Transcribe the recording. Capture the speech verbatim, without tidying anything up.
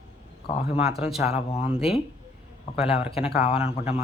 Coffee మాత్రం చాలా బాగుంది. ఒకవేళ ఎవరికైనా కావాలనుకుంటే.